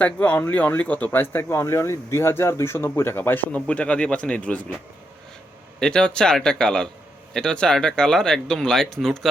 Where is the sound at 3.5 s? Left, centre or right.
Centre.